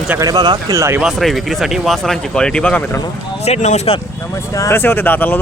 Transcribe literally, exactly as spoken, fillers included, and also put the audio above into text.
त्यांच्याकडे बघा खिल्लारी वासरं आहे विक्रीसाठी. वासरांची क्वालिटी बघा मित्रांनो. सेठ, नमस्कार. नमस्कार. कसे होते दाताला?